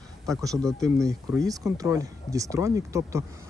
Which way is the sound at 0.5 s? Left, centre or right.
Centre.